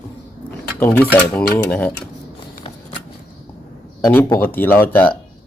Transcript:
ตรงที่ใส่ตรงนี้นะฮะ อันนี้ปกติเราจะ